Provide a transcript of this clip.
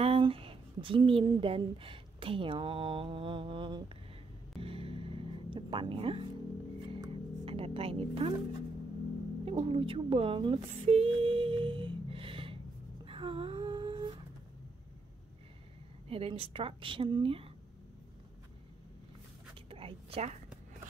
Jimin dan Taeyong. Depannya ada Tiny Tan. Oh, lucu banget sih. Nah, ada instructionnya. Gitu aja.